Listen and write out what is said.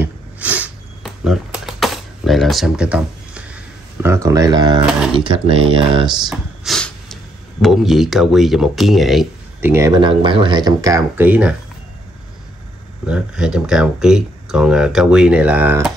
Đó. Đây là sâm cây tông. Đó, còn đây là dĩ khách này 4 dĩ cao quy và 1 ký nghệ. Thì nghệ bên Ân bán là 200k một ký nè. Đó, 200k một ký. Còn cao quy này là.